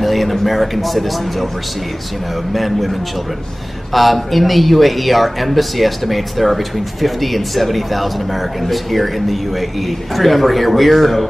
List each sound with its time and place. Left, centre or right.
0.0 s a man's voice: centre
2.5 s speech: centre